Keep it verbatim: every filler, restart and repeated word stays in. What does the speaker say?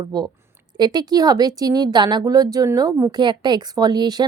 এতে কি হবে, চিনির দানাগুলোর জন্য মুখে একটা এক্সফলিয়েশন।